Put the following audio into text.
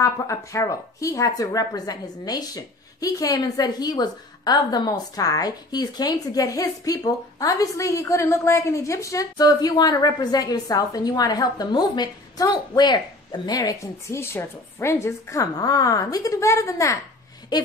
Proper apparel. He had to represent his nation. He came and said he was of the Most High. He came to get his people. Obviously, he couldn't look like an Egyptian. So if you want to represent yourself and you want to help the movement, don't wear American t-shirts with fringes. Come on. We could do better than that. If